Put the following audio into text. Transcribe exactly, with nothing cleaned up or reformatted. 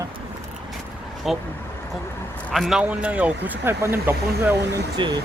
어, 안 나오네요. 구십팔 번은 몇 분 후에 오는지.